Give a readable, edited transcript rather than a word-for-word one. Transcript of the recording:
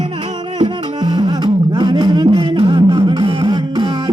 நானே நன்னா நானே நன்னே நானா.